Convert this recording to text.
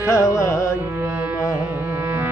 খাওয়াই আমার।